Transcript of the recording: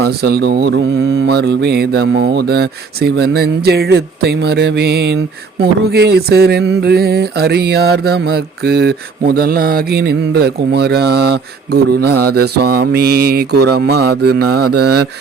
வாசல் தோறும் அருள் வேதமோத சிவனஞ்செழுத்தை மறவேன். முருகேசர் என்று அறியார் தமக்கு முதலாகி நின்ற குமரா. குருநாத சுவாமி குரமாதுநாதர்.